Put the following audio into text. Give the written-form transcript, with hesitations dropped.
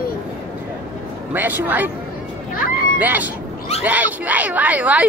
Mexe, vai. Mexe. Mexe, vai, vai, vai.